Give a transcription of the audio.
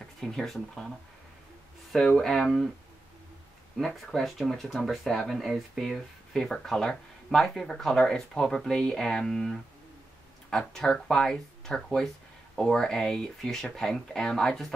16 years on the planet. So, next question, which is number 7, is favourite colour. My favourite colour is probably a turquoise or a fuchsia pink. I just